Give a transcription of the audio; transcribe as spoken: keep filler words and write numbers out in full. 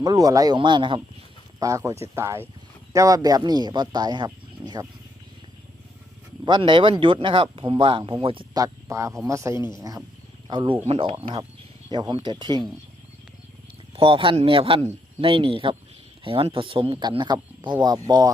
มันรั่วไหลออกมานะครับ ปลาก็จะตาย แต่ว่าแบบนี้บ่ตายครับนี่ครับ วันไหนวันหยุดนะครับ ผมว่างผมก็จะตักปลาผมมาใส่นี่นะครับ เอาลูกมันออกนะครับ เดี๋ยวผมจะทิ้ง พ่อพันธุ์แม่พันธุ์ในนี่ครับ ให้มันผสมกันนะครับ เพราะว่าบ่อ